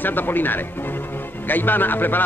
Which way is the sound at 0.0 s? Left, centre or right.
Left.